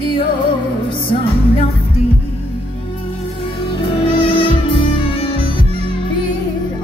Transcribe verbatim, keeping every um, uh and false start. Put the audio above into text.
Diyorsam laf değil. Bir.